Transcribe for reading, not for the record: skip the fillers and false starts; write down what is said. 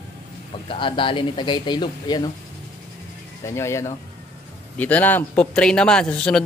Pagkaadali ni Tagaytay Loop, ayan oh. Kita nyo, ayan oh. Dito na, poop train naman sa susunod.